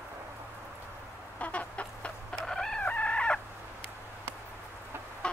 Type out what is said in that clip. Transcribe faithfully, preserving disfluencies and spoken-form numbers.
(no speech)